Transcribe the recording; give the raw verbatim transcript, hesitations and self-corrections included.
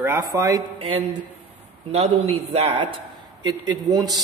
Graphite, and not only that, it, it won't.